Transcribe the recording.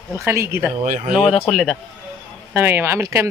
الخليجي ده اللي هو ده كل ده. تمام. عامل كام؟